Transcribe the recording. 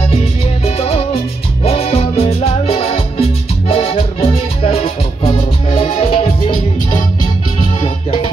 Pidiendo con todo el alma, mujer bonita, que por favor me digas que sí. Yo te